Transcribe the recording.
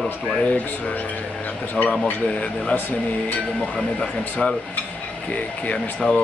Los Tuaregs, antes hablábamos de Lassen y de Mohamed Ahansal, que han estado